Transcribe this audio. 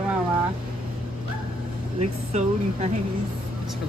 Mama. Looks so nice.